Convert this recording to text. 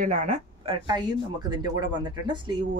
ആണ്. ടൈയും നമുക്ക് ഇതിന്റെ കൂടെ വന്നിട്ടുണ്ട്. സ്ലീവ്.